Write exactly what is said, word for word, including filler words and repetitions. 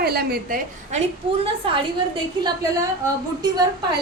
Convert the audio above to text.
पाहायला मिळतंय आणि पूर्ण साडीवर देखील आपल्याला अ, बुटी वर्क पाहायला.